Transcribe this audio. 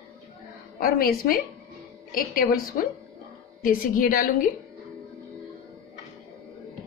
और मैं इसमें 1 टेबलस्पून देसी घी डालूंगी।